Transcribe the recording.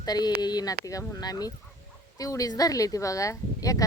तरी येईना ती का म्हणून आम्ही तेवढीच धरली ती बघा. एका.